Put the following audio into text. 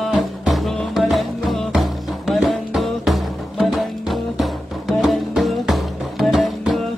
ओ मलंगो मलंगो मलंगो मलंगो मलंगो।